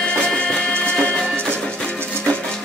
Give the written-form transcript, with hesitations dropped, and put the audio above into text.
(no speech)